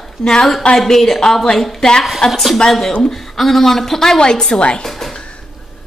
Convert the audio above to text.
Now I made it all the way back up to my loom. I'm going to want to put my whites away.